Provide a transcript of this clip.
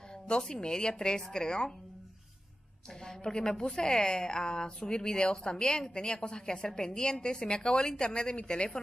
2:30, 3 creo. Porque me puse a subir videos también, tenía cosas que hacer pendientes. Se me acabó el internet de mi teléfono.